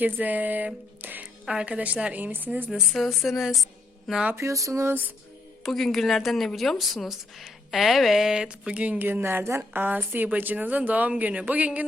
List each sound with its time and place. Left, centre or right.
0.0 s a woman's voice: right
1.5 s a woman's voice: centre
2.9 s speech: centre
4.4 s a sound: right
5.6 s speech: centre; by 9.0 s right
9.0 s a woman's voice: right